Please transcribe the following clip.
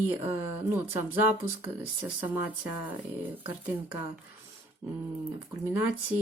Ну, сам запуск, сама ця картинка в кульмінації.